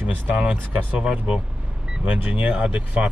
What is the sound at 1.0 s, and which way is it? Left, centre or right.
Speech, right.